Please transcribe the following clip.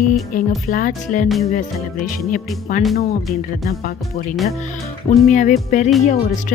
எங்கள் ஃப்ளாட்ஸில் new year celebration எப்படி பண்ணோம் அப்படின்றது தான் பார்க்க போகிறீங்க. உண்மையாகவே பெரிய ஒரு